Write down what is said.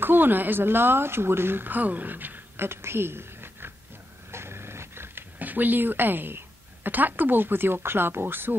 Corner is a large wooden pole at P. Will you A. Attack the wolf with your club or sword?